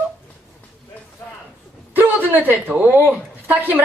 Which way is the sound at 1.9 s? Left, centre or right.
Right.